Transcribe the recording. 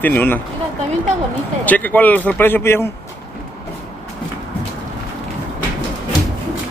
Tiene una. Mira, también está bonita. Checa cuál es el precio, viejo.